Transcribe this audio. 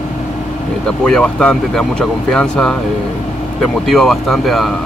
Te apoya bastante, te da mucha confianza, te motiva bastante a